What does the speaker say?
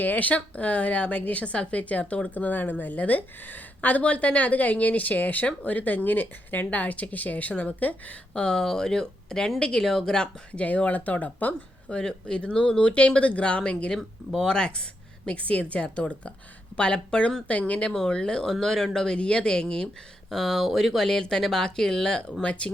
ശേഷം magnesium sulphate ചേർത്ത് കൊടുക്കുന്നതാണ് നല്ലത്. അതുപോലെ തന്നെ അത് കഴിഞ്ഞതിന് ശേഷം ഒരു തെങ്ങിന് 2 ആഴ്ചയ്ക്ക് ശേഷം നമുക്ക് ഒരു 2 കിലോഗ്രാം ജൈവവളത്തോടൊപ്പം ഒരു 150 ഗ്രാമെങ്കിലും ബോറാക്സ് മിക്സ് ചെയ്ത് ചേർത്ത് കൊടുക്കുക. പലപ്പോഴും തെങ്ങിന്റെ മുകളിൽ ഒന്നോ രണ്ടോ വലിയ തേങ്ങയും ഒരു കൊലയിൽ തന്നെ ബാക്കിയുള്ള മച്ചിങ്.